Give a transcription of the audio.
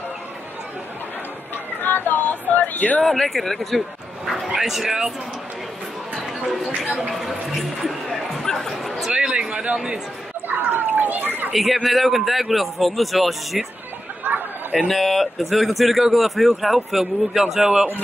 Hallo, sorry. Ja, lekker, lekker zoet. IJsje gehaald. Tweeling, maar dan niet. Ik heb net ook een duikbril gevonden, zoals je ziet. En dat wil ik natuurlijk ook wel even heel graag opfilmen, hoe ik dan zo onder